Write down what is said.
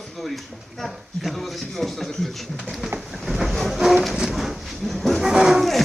Судове рішення. Судове засідання все закрите.